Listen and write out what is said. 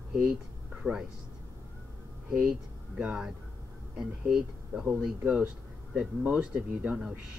Hate Christ, hate God, and hate the Holy Ghost that most of you don't know.